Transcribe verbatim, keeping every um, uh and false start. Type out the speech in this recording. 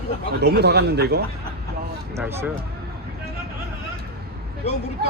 어, 너무 다 갔는데 이거? 나이스. 형 무릎.